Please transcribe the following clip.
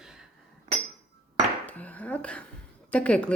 Так, таке.